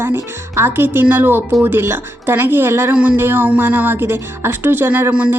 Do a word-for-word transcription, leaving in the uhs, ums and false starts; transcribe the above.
ಆಕೆ ತಿನ್ನಲು ಒಪ್ಪುವುದಿಲ್ಲ. ತನಗೆ ಎಲ್ಲರ ಮುಂದೆಯೂ ಅವಮಾನವಾಗಿದೆ. ಅಷ್ಟೂ ಜನರ ಮುಂದೆ.